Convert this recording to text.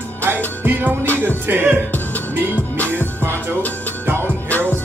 Height, he don't need a 10. Me, Miz, Poncho, Dalton, Harold.